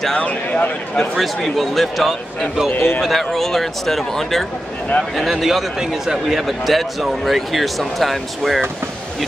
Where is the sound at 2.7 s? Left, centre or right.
Left.